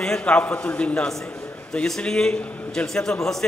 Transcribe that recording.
है काफ़तुल लिन्नास है। तो इसलिए जलसे तो बहुत से।